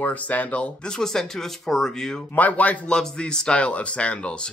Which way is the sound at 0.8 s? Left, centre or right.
Centre.